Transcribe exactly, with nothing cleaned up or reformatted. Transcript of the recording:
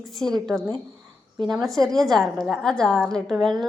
മിക്സിയിലിട്ടൊന്ന്, പിന്നെ നമ്മൾ ചെറിയ ജാറുണ്ടല്ലോ, ആ ജാറിലിട്ട് വെള്ളം.